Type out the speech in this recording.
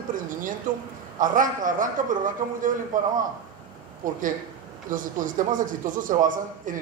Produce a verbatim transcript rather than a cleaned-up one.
Emprendimiento arranca, arranca, pero arranca muy débil en Panamá, porque los ecosistemas exitosos se basan en el